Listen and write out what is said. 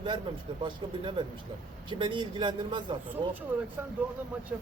Vermemişler. Başka birine vermişler. Ki beni ilgilendirmez zaten. Sonuç olarak sen Doğan'a maç.